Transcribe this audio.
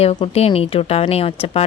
ദേവക്കുട്ടി എണീറ്റു കേട്ടോ. അവനെ ഒച്ചപ്പാട്.